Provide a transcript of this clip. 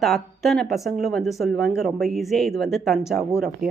அத்தனை பசங்களும் வந்து சொல்லுவாங்க ரொம்ப ஈஸியாக, இது வந்து தஞ்சாவூர் அப்படின்னு.